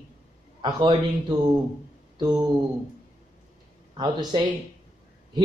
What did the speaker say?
According to how to say,